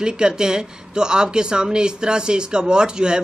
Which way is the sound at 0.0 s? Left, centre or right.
Centre.